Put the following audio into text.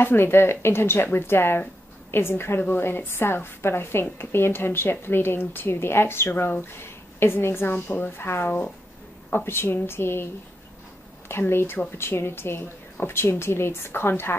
Definitely the internship with DARE is incredible in itself, but I think the internship leading to the XtraRole is an example of how opportunity can lead to opportunity, opportunity leads to contact.